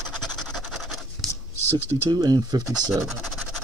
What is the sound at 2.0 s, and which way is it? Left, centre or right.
Speech, right.